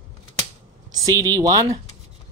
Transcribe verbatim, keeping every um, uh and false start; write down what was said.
C D one.